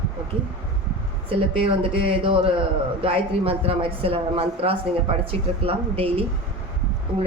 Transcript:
Okay, சில பேர் வந்துட்டு ஏதோ ஒரு காயத்ரி மந்த்ரா மாதிரி சில மந்த்ராஸ் நீங்கள் படிச்சிட்டு இருக்கலாம் டெய்லி. உங்களுடைய.